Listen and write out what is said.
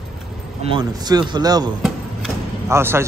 I'm on the fifth level. Outside.